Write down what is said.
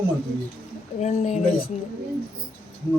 రెండు వేసింది.